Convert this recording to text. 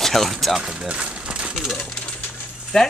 Fell on top of them. Halo. That.